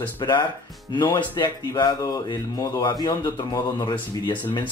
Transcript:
A esperar, no esté activado el modo avión, de otro modo no recibirías el mensaje.